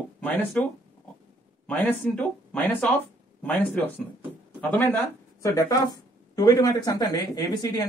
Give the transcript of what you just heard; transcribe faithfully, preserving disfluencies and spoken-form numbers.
Minus two minus into minus of minus three వస్తుంది. అర్థమైందా? So det of two by two matrix ఎంత అండి? A B C D.